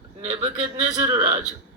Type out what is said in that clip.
Nebuchadnezzar Raju.